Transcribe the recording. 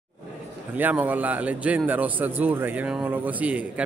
Parliamo con la leggenda rossazzurra, chiamiamolo così,